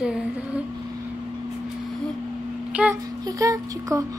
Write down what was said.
Cat, you got you go.